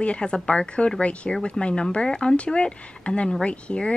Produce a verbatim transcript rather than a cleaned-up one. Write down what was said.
It has a barcode right here with my number onto it, and then right here